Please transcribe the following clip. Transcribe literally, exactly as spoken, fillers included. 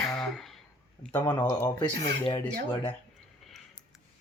હા, તમને ઓફિસમાં બેહાડીશ ગોડા.